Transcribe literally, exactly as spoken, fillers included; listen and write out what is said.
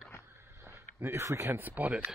If we can spot it.